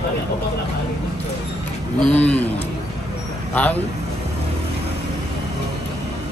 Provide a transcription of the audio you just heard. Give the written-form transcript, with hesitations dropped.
Kan?